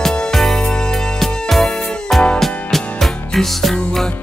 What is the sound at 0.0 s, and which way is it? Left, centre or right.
Music, centre.